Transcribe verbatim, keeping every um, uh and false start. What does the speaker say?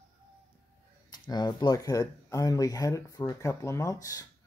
Uh, bloke had only had it for a couple of months.